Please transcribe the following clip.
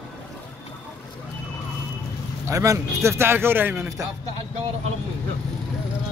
ايمن افتح الكور يا ايمن، افتح. افتح الكور على أمي.